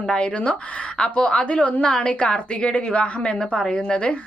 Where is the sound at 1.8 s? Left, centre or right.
Centre.